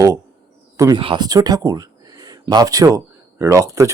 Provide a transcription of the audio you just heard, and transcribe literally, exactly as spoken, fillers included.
ও, তুমি হাসছো ঠাকুর? ভাবছো রক্ত।